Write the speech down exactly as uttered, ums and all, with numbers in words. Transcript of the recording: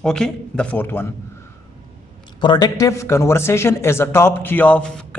Okay, the fourth one. Productive conversation is a top key of.